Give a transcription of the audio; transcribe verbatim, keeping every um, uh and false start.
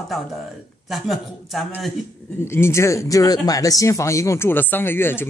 到的咱们咱们。你这就是买了新房，一共住了三个月就。